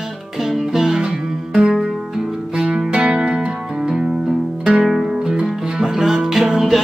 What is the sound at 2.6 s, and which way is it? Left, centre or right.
Music, right.